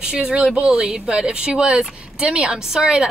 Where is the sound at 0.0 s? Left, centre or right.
Centre.